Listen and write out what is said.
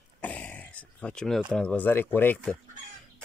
Să facem noi o transvazare corectă.